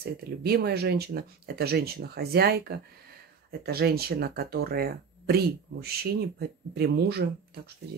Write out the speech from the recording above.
Это любимая женщина, это женщина-хозяйка, это женщина, которая при мужчине, при муже. Так что здесь.